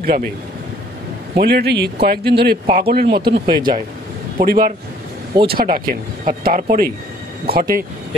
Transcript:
গ্রামে। মহিলাটি কয়েকদিন ধরে পাগলের মতন হয়ে যায়। পরিবার ওঝা ডাকেন, আর তারপরেই ঘটে।